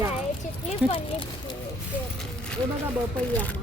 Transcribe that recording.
કેટલી પનીર. એ બધા બપૈયા.